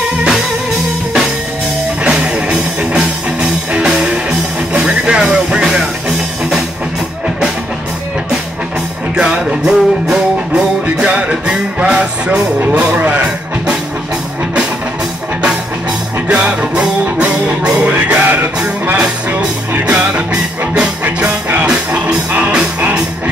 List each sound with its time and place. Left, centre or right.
2.0 s music: centre
9.1 s music: centre
16.3 s music: centre
19.7 s music: right